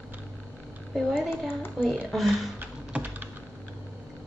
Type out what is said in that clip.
Wait, why are they down? Wait.